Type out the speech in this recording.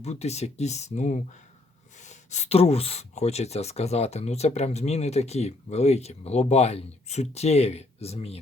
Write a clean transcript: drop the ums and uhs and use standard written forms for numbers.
Відбутись якийсь, ну, струс, хочеться сказати. Ну, це прям зміни такі великі, глобальні, суттєві зміни.